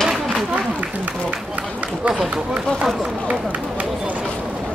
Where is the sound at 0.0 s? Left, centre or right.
Centre.